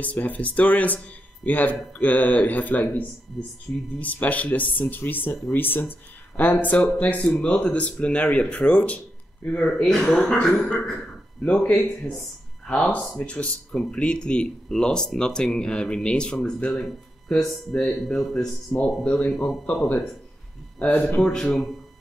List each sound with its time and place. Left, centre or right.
0.0 s speech: centre
11.4 s speech: centre
12.6 s speech: centre
13.2 s speech: centre
18.7 s speech: centre
21.2 s speech: centre